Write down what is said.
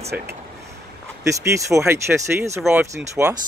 This beautiful HSE has arrived into us.